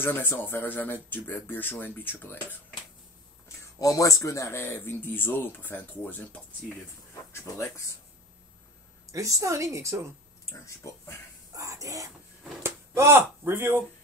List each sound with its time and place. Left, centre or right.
0.0 s speech: left
3.6 s speech: left
7.3 s speech: left
9.1 s a woman's voice: right
10.5 s speech: left
11.5 s speech: right
12.6 s speech: right